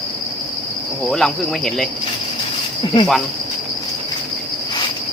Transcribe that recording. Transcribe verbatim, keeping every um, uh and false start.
โอ้โหรังผึ้งไม่เห็นเลย ควัน